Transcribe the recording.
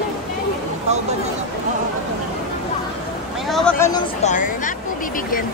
May hawak ka ng star? Lahat po bibigyan.